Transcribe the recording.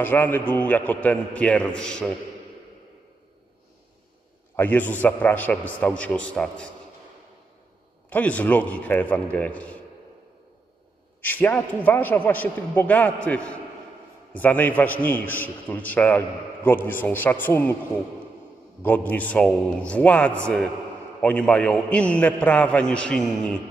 Uważany był jako ten pierwszy, a Jezus zaprasza, by stał się ostatni. To jest logika Ewangelii. Świat uważa właśnie tych bogatych za najważniejszych, których trzeba, godni są szacunku, godni są władzy, oni mają inne prawa niż inni.